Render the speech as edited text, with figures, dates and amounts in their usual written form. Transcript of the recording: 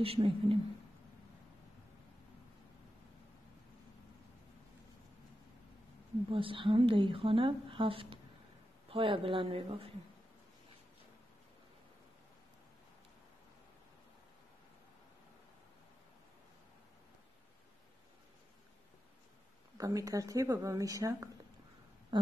می‌کنیم. باز هم در این خانه 7 پای بلند میبافیم. به می ترتیب و به می شکل.